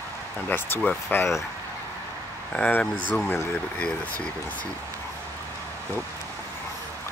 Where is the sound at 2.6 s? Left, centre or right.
Centre.